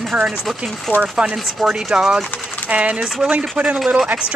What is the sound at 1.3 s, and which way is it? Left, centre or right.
Speech, centre.